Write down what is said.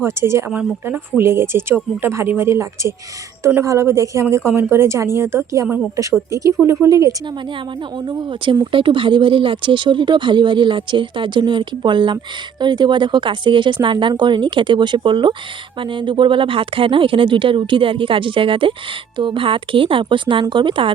হচ্ছে যে আমার মুখটা না ফুলে গেছে, চোখ মুখটা ভারী ভারী লাগছে। তোমরা ভালোভাবে দেখে আমাকে কমেন্ট করে জানিও তো কি আমার মুখটা সত্যি কি ফুলে ফুলে গেছে না। মানে আমার না অনুভব হচ্ছে মুখটা একটু ভারী ভারী লাগছে, শরীরটাও ভারী ভারী লাগছে, তার জন্য আর কি বললাম। তো ঋতুপা দেখো কাছ থেকে এসে স্নান টান করেনি, খেতে বসে পড়লো। মানে দুপুরবেলা ভাত খায় না, এখানে দুইটা রুটি দেয় আর কি কাজের জায়গাতে। তো ভাত খেয়ে তারপর স্নান করবে। তার।